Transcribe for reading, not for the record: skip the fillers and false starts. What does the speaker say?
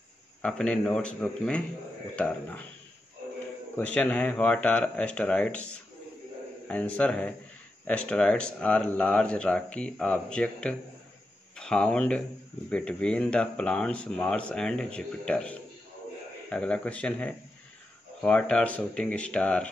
अपने notes book में उतारना। क्वेश्चन है, what are asteroids? Answer है, asteroids are large rocky object found between the planets Mars and Jupiter. अगला question है, what are shooting star?